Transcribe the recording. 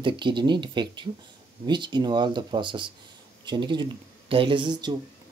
The kidney defective which involve the process, यानी कि जो डायलिसिस जो।